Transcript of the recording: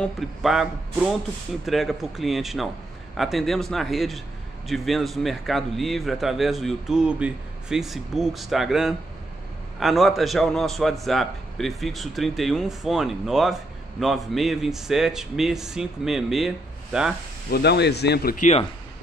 Compre, pago, pronto, entrega para o cliente, não. Atendemos na rede de vendas do Mercado Livre, através do YouTube, Facebook, Instagram. Anota já o nosso WhatsApp, prefixo 31, fone 99627 6566, tá? Vou dar um exemplo aqui, ó.